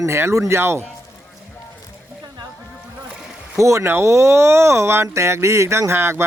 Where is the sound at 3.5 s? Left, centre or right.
Right.